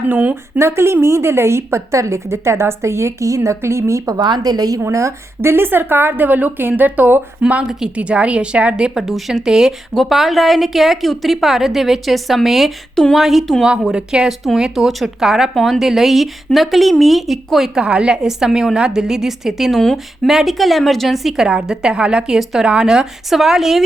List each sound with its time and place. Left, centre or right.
0.1 s a woman's voice: right
0.6 s a woman's voice: right
4.9 s speech: right
5.5 s a woman's voice: right; by 9.0 s centre
9.0 s a woman's voice: centre
9.9 s a woman's voice: centre
13.9 s a woman's voice: centre
17.7 s a woman's voice: centre
21.4 s a woman's voice: centre